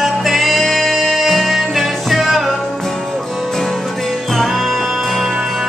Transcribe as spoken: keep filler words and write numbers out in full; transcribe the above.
Nothing to show but these lines.